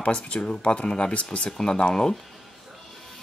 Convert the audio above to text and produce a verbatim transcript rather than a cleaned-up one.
paisprezece virgulă patru megabits pe secundă download.